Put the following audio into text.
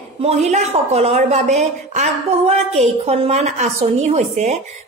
মহিলাসকলৰ বাবে আগবঢ়োৱা কেইখনমান আঁচনি হৈছে।